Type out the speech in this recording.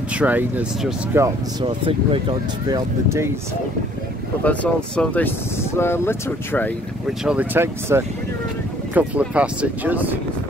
Train has just gone, so I think we're going to be on the diesel. But there's also this little train, which only takes a couple of passengers.